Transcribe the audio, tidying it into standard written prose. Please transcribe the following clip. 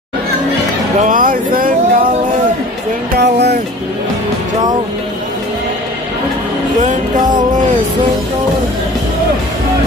Davai, Zemgale, Zemgale, čau. Zemgale, Zemgale.